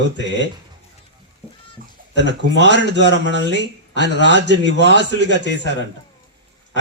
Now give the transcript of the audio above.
అయితే తన కుమారుని ద్వారా మనల్ని ఆయన రాజ్య నివాసులుగా చేశారంట.